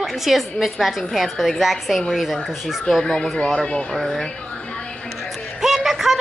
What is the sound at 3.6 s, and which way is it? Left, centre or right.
Speech, left.